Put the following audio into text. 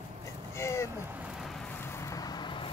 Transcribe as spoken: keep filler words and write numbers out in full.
And in.